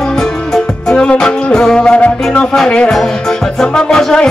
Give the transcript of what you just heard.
Ndiwe mumwe randinofarira. Matsamba mozva.